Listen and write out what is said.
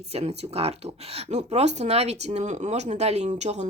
На цю карту. Ну, просто навіть не можна далі нічого.